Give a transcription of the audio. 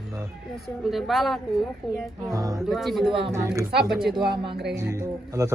उनके बाला को। हाँ, बच्चे भी दुआ मांग रहे हैं, सब बच्चे दुआ मांग रहे हैं। तो अल्लाह।